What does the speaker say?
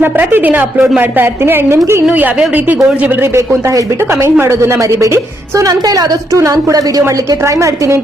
ಪ್ರತಿದಿನ ಅಪ್ಲೋಡ್ ಮಾಡ್ತಾ ಇರ್ತೀನಿ. ಅಂಡ್ ನಿಮ್ಗೆ ಇನ್ನು ಯಾವ್ಯಾವ ರೀತಿ ಗೋಲ್ಡ್ ಜ್ಯುವೆಲರಿ ಬೇಕು ಅಂತ ಹೇಳ್ಬಿಟ್ಟು ಕಮೆಂಟ್ ಮಾಡೋದನ್ನ ಮರಿಬೇಡಿ. ಸೊ ನನ್ನ ಕೈಲಾದಷ್ಟು ನಾನು ಕೂಡ ವಿಡಿಯೋ ಮಾಡ್ಲಿಕ್ಕೆ ಟ್ರೈ ಮಾಡ್ತೀನಿ.